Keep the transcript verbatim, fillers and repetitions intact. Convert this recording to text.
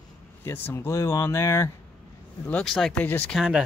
Get some glue on there. It looks like they just kinda